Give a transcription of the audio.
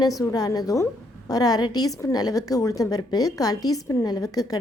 சூடானதும் ஒரு அரை டீஸ்பூன் அளவுக்கு உளுத்தம்பருப்பு, கால் டீஸ்பூன் அளவுக்கு.